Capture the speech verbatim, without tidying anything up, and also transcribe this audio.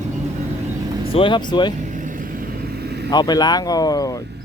สวยครับสวย เอาไปล้างก็